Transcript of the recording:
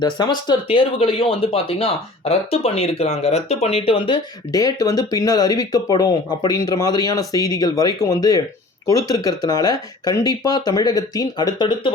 இந்த செமஸ்டர் தேர்வுகளையும் வந்து பார்த்தீங்கன்னா ரத்து பண்ணியிருக்கிறாங்க. ரத்து பண்ணிட்டு வந்து டேட் வந்து பின்னர் அறிவிக்கப்படும் அப்படின்ற மாதிரியான செய்திகள் வரைக்கும் வந்து கொடுத்திருக்கிறதுனால கண்டிப்பாக தமிழகத்தின் அடுத்தடுத்து.